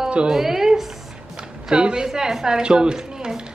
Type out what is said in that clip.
24 है, 24.5 नहीं है।